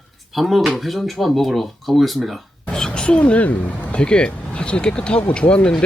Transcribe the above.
밥 먹으러, 회전 초밥 먹으러 가보겠습니다. 숙소는 되게 사실 깨끗하고 좋았는데.